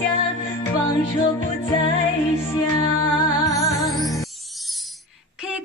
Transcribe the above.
放手不再想。